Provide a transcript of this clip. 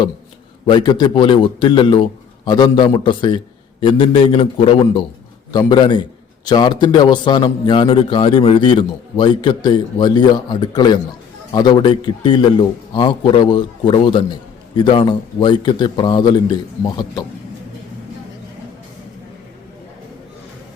വൈക്കത്തെ പോലെ ഒത്തില്ലല്ലോ. അതെന്താ മുട്ടസേ, എന്തിന്റെയെങ്കിലും കുറവുണ്ടോ? തമ്പുരാനെ, ചാർത്തിന്റെ അവസാനം ഞാനൊരു കാര്യം എഴുതിയിരുന്നു, വൈക്കത്തെ വലിയ അടുക്കളയെന്ന്. അതവിടെ കിട്ടിയില്ലല്ലോ. ആ കുറവ് കുറവ് തന്നെ. ഇതാണ് വൈക്കത്തെ പ്രാതലിന്റെ മഹത്വം.